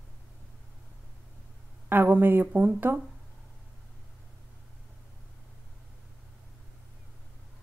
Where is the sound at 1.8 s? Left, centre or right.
Right.